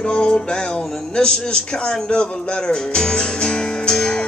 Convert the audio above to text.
All down, and this is kind of a letter.